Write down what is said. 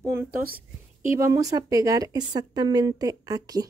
Puntos y vamos a pegar exactamente aquí.